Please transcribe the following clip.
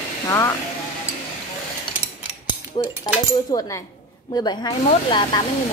Đó. Cả lê đuôi chuột này, 17 21 là 80.000.